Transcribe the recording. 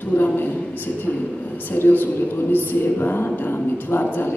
თუ რამე ისეთი სერიოზული ღონისძიებაა და ამით ვარ ძალიან.